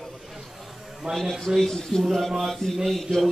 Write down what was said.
My next race is two-wheel drive Mod C main, Joey.